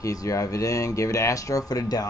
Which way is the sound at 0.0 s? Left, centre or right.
Left.